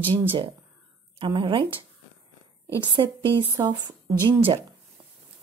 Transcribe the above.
Ginger. Am I right? It's a piece of ginger.